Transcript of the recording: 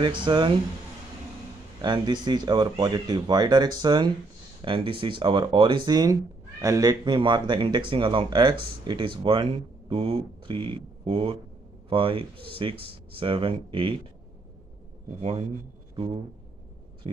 Direction, and this is our positive y direction, and this is our origin. And let me mark the indexing along x. It is 1 2 3 4 5 6 7 8, 1 2 3.